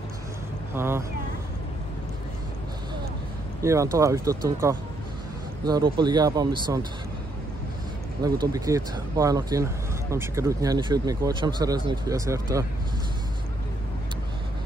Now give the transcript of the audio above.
Nyilván tovább jutottunk az Európa Ligában, viszont a legutóbbi két bajnokin nem sikerült nyerni, sőt még gólt sem szerezni, úgyhogy ezért.